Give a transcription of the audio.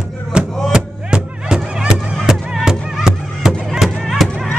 Good one, boys.